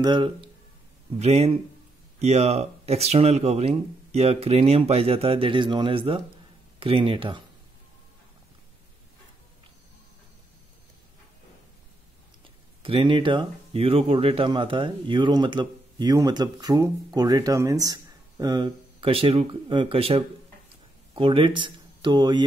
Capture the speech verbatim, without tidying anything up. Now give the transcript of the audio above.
अंदर ब्रेन या external covering या क्रेनियम पाया जाता है, that is known as the Craniata. Craniata Urochordata में आता है। यूरो मतलब यू मतलब true, Chordata means कशेरु कशा कोर्डेट्स। तो ये।